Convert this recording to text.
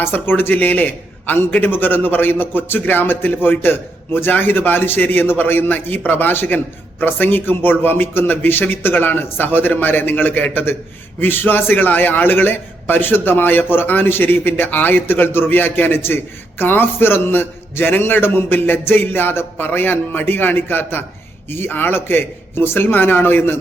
കാസർഗോഡ് ജില്ലയിലെ അങ്കടിമുഖർ എന്ന് പറയുന്ന കൊച്ചു ഗ്രാമത്തിൽ പോയിട്ട് മുജാഹിദ് ബാലുശ്ശേരി എന്ന് പറയുന്ന ഈ പ്രഭാഷകൻ പ്രസംഗിക്കുമ്പോൾ വമിക്കുന്ന വിഷവിത്തുകളാണ് സഹോദരന്മാരെ നിങ്ങൾ കേട്ടത്. വിശ്വാസികളായ ആളുകളെ പരിശുദ്ധമായ ഖുർആൻ ശരീഫിന്റെ ആയത്തുകൾ ദുർവ്യാഖ്യാനിച്ച് കാഫിറെന്ന് ജനങ്ങളുടെ മുമ്പിൽ ലജ്ജയില്ലാതെ പറയാൻ മടി കാണിക്കാത്ത ഈ ആളൊക്കെ മുസൽമാനാണോ എന്ന്.